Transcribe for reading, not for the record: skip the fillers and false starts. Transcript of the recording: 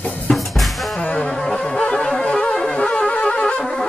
(no speech)